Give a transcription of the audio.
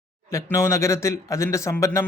ലക്നൗ നഗരത്തിൽ അതിന്റെ സമ്പന്നമായ.